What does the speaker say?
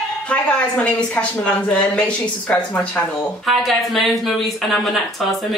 Hi guys, my name is Kashmir London. Make sure you subscribe to my channel. Hi guys, my name is Maurice and I'm an actor, so make